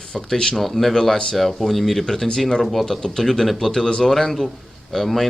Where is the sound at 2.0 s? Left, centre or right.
Centre.